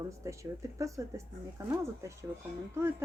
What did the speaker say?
Вам за те, що ви підписуєтесь на мій канал, за те, що ви коментуєте.